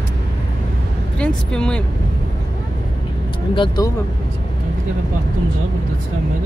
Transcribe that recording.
В принципе, мы готовы. Bir dəfə batdım da, burada çıxamadım.